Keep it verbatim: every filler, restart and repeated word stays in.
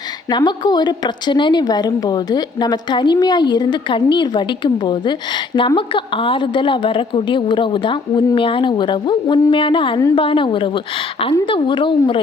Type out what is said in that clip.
நமக்கு ஒரு பிரச்சனைன்னு வரும்போது நம்ம தனிமையாக இருந்து கண்ணீர் வடிக்கும்போது நமக்கு ஆறுதலாக வரக்கூடிய உறவு தான் உண்மையான உறவு, உண்மையான அன்பான உறவு. அந்த உறவு முறை.